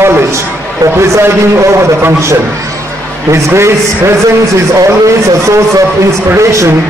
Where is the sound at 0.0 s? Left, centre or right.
Right.